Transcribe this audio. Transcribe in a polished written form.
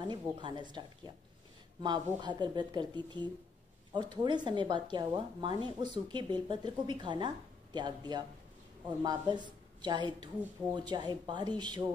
ने वो खाना स्टार्ट किया। माँ वो खाकर व्रत करती थी और थोड़े समय बाद क्या हुआ, माँ ने उस सूखे बेलपत्र को भी खाना त्याग दिया और माँ बस चाहे धूप हो चाहे बारिश हो।